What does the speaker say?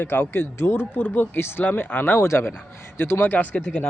কাউকে জোরপূর্বক ইসলামে আনাও যাবে না যে তোমাকে আজকে থেকে।